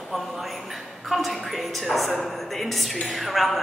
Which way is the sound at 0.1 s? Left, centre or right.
Centre.